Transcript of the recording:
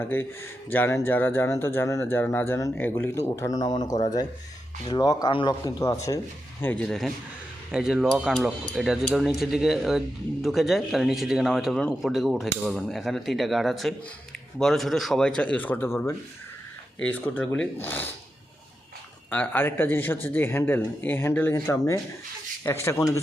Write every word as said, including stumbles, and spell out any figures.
অনেকেই জানেন, যারা জানেন তো জানেন, যারা না জানেন এগুলি কিন্তু উঠানো নামানো করা যায়। লক আনলক কিন্তু আছে। এই যে দেখেন, এই যে লক আনলক, এটা যদি নিচের দিকে ঢুকে যায় তাহলে নিচের দিকে নামাইতে পারবেন, উপর দিকে উঠাইতে পারবেন। এখানে তিনটা গার্ড আছে, বড় ছোটো সবাই ইউজ করতে পারবেন এই স্কুটারগুলি। আর আরেকটা জিনিস হচ্ছে যে হ্যান্ডেল, এই হ্যান্ডেলে কিন্তু আপনি এক্সট্রা কোনো কিছু।